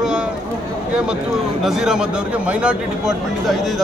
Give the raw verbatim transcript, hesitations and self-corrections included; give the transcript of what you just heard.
ಅವರಿಗೆ ಮತ್ತು ನಜೀರ್ ಅಹಮದ್ ಅವರಿಗೆ ಮೈನಾರಿಟಿ ಡಿಪಾರ್ಟ್ಮೆಂಟಿಂದ ಐದೈದು.